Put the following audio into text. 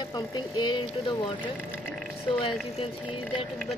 Pumping air into the water. So as you can see that, but